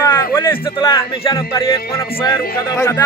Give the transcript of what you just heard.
والاستطلاع من شان الطريق ونبصر وكذا وكذا.